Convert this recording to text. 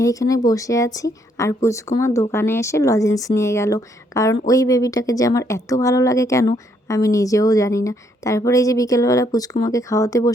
এখানে বসে আছি আর পুচকুমা দোকানে এসে লজেন্স নিয়ে গেল, কারণ ওই বেবিটাকে যে আমার এত ভালো লাগে কেন আমি নিজেও জানি না। তারপরে এই যে বিকেলবেলা পুচকুমাকে খাওয়াতে বসে।